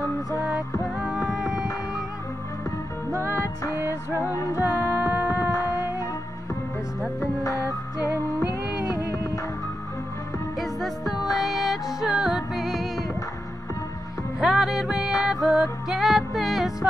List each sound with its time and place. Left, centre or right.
0.7 s music: centre
3.1 s music: right
4.3 s music: left
4.6 s music: centre
7.4 s music: left
10.6 s music: centre
14.4 s music: centre